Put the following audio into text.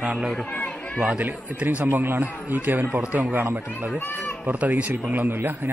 ഒരു വാതിൽ. ഇത്രയും സംഭവങ്ങളാണ് ഈ കേവിന് പുറത്ത് നമുക്ക് കാണാൻ പറ്റുന്നുള്ളത്. പുറത്തധികം ശില്പങ്ങളൊന്നുമില്ല.